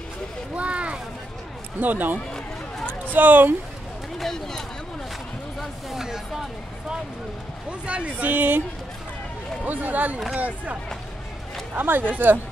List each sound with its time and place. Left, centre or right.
0.6 s a sound: right
1.8 s speech: right
4.2 s speech: centre
5.6 s a sound: centre
7.8 s speech: right
8.3 s speech: right
9.7 s speech: right
11.7 s speech: right